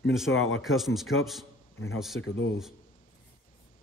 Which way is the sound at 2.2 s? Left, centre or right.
Left.